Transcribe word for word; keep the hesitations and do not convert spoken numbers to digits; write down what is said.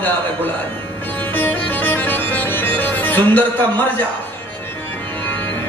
जावे गुलाबी, सुंदरता मर जावे।